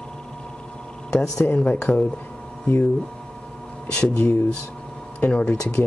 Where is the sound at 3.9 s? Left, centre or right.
Left.